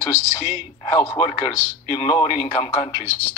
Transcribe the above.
To see health workers in lower income countries.